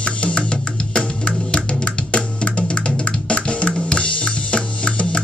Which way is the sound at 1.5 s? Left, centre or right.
Left.